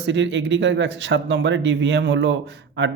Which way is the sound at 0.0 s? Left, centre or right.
Right.